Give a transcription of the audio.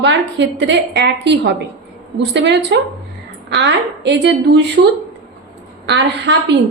সবার ক্ষেত্রে একই হবে, বুঝতে পেরেছো? আর এই যে 2 সুত আর হাফ ইঞ্চ।